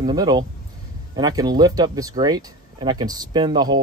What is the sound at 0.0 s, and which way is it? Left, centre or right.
Speech, centre.